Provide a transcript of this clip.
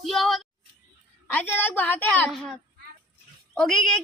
আজ রাখবো হাতে হাত। ওকে।